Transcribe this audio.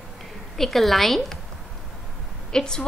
Take a line. Its